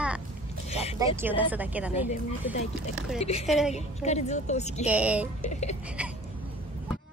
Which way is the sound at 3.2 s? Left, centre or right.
Left.